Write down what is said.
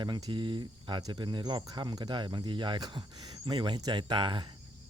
บางทีอาจจะเป็นในรอบค่ำก็ได้ บางทียายก็ ไม่ไว้ใจตา